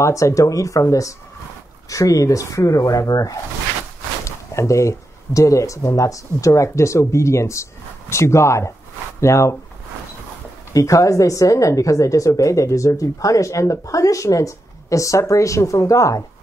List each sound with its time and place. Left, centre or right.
0.0 s a woman's voice: left
4.2 s a woman's voice: left
10.7 s a woman's voice: left